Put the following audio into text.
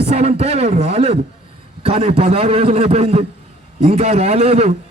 ఇస్తామంటే వాళ్ళు రాలేదు. కానీ 16 రోజులు అయిపోయింది, ఇంకా రాలేదు.